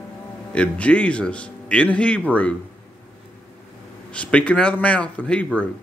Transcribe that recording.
If Jesus in Hebrew, speaking out of the mouth in Hebrew,